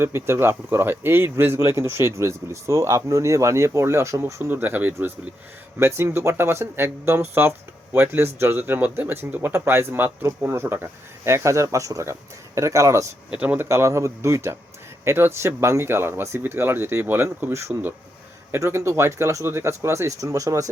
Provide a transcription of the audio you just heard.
পিকচারগুলো upload করা হয়। এই ড্রেসগুলো কিন্তু সেই ড্রেসগুলি। সো আপনিও নিয়ে বানিয়ে পড়লে অসম্ভব সুন্দর দেখাবে এই ড্রেসগুলি। ম্যাচিং দুপাট্টা পাচ্ছেন, একদম সফট ওয়েটলেস জর্জেটের মধ্যে ম্যাচিং দুপাট্টা। প্রাইস মাত্র 1500 টাকা, 1500 টাকা। এটা কালার আছে, এটার মধ্যে কালার হবে দুইটা। এটা হচ্ছে বাঙ্গি কালার বা সিভিট কালার যেটাই বলেন, খুবই সুন্দর। এটাও কিন্তু হোয়াইট কালার সুতো দিয়ে কাজ করা আছে, স্টোন বসানো আছে।